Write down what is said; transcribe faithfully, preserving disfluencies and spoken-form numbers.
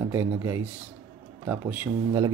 Antenna guys. Tapos yung nalagay